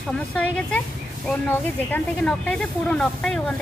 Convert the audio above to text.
সমস্যা হয়ে গেছে। ওর নখে যেখান থেকে নখটা এসে পুরো নখটাই ওখান।